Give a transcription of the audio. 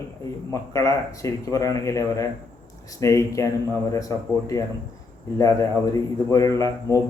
ഈ മക്കളെ ശരിക്കും പറയുകയാണെങ്കിൽ അവരെ സ്നേഹിക്കാനും അവരെ സപ്പോർട്ട് ചെയ്യാനും ഇല്ലാതെ അവർ ഇതുപോലെയുള്ള മോബ്.